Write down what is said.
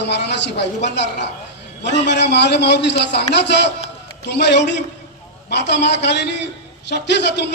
माराना शिपाई बी बनणार ना. म्हणून मला माझ्या माऊलीला सांगण्याचं, तुम्हा एवढी माता महाकालीनी शक्तीच तुम.